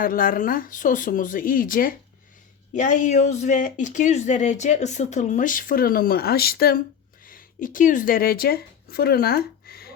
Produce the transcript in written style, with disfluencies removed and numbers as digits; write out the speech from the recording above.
Kenarlarına sosumuzu iyice yayıyoruz ve 200 derece ısıtılmış fırınımı açtım. 200 derece fırına.